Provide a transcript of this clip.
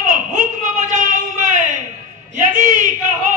हुक्म बजाऊं मैं, यदि कहो।